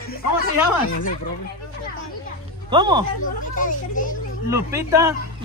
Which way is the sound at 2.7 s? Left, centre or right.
Centre.